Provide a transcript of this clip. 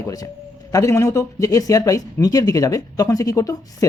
করেছে। তার যদি মনে হতো যে এর শেয়ার প্রাইস নিচের দিকে যাবে, তখন সে কী করতো? সেল।